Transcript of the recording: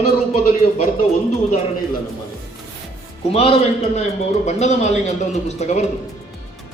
ರೂಪದಲ್ಲಿ ಬರೆದ ಒಂದು ಉದಾಹರಣೆ ಇಲ್ಲ ನಮ್ಮಲ್ಲಿ. ಕುಮಾರ ವೆಂಕಣ್ಣ ಎಂಬುವರು ಬಣ್ಣದ ಮಾಲಿಂಗ ಅಂತ ಒಂದು ಪುಸ್ತಕ ಬರೆದರು.